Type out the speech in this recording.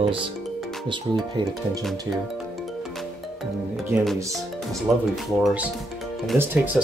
Just really paid attention to. And again, these lovely floors. And this takes us